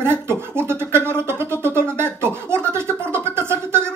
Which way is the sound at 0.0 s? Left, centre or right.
Right.